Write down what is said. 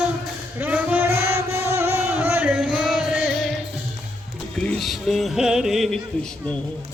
Rama Rama, Hare Hare. Krishna Hare Krishna.